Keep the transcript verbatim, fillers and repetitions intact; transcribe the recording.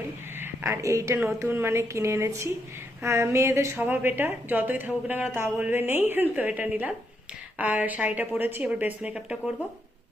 আর এইটা নতুন মানে কিনে এনেছি। মেয়েদের স্বভাব এটা, যতই থাকুক না কেন তা বলবে নেই, তো এটা নিলাম। আর শাড়িটা পরেছি, এবার বেস মেকআপটা করবো।